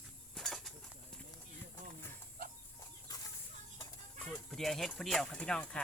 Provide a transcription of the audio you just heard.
ขุดผู้เดียวเฮ็ดผู้เดียวค่ะพี่น้องค่ะ